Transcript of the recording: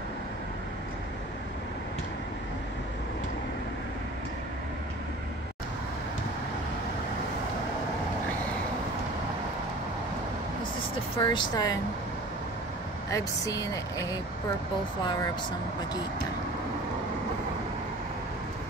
This is the first time I've seen a purple flower of Sampaguita.